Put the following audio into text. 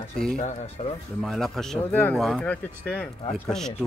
במהלך השבוע יקשטו.